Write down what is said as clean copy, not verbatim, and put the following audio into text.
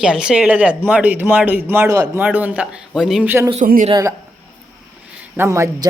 ಕೆಲಸ ಹೇಳಿದ್ರೆ ಅದು ಮಾಡು, ಇದು ಮಾಡು, ಇದು ಮಾಡು, ಅದು ಮಾಡು ಅಂತ ಒಂದು ನಿಮಿಷನೂ ಸುಮ್ಮನಿರಲ್ಲ ನಮ್ಮ ಅಜ್ಜ.